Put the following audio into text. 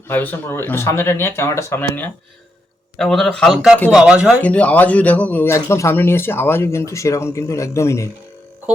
Vibration একটু সামনেটা নিয়ে, ক্যামেরাটা সামনে নিয়ে। দেখো বন্ধুরা, হালকা খুব আওয়াজ হয়। কিন্তু আওয়াজও দেখো, একদম সামনে নিয়ে এসেছি, আওয়াজও কিন্তু সেরকম কিন্তু একদমই নেই। খুব।